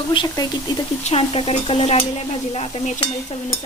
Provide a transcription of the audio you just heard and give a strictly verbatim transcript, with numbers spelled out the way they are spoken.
बघू शकता की इथं किती छान प्रकारे कलर आलेला आहे भाजीला. आता मी याच्यामध्ये चवीनुसार.